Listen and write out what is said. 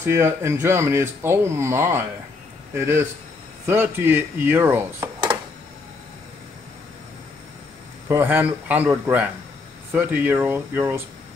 Here in Germany is, oh my, it is 30 euros per 100 gram. 30 euros.